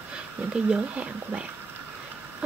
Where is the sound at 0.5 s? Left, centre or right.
Centre.